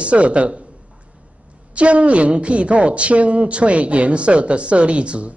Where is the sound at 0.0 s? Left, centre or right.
Right.